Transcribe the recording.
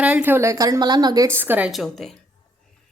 करायला ठेवलं आहे, कारण मला नगेट्स करायचे होते.